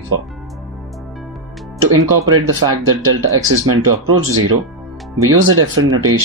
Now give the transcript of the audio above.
For. To incorporate the fact that delta x is meant to approach 0, we use a different notation.